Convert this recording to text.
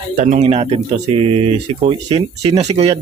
Tanungin natin to sino si Kuya?